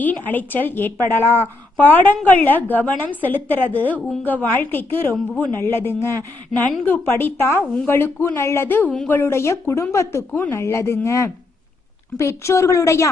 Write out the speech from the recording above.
வீண் அலைச்சல் ஏற்படலாம். பாடங்கள்ல கவனம் செலுத்துறது உங்க வாழ்க்கைக்கு ரொம்பவும் நல்லதுங்க. நன்கு படித்தா உங்களுக்கும் நல்லது, உங்களுடைய குடும்பத்துக்கும் நல்லதுங்க. பெற்றோர்களுடைய